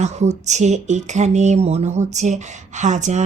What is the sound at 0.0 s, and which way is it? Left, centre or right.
Speech, right.